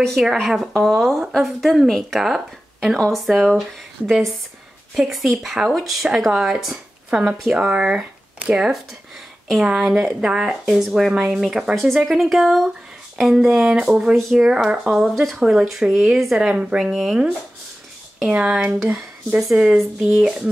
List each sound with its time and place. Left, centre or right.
0.0 s speech: centre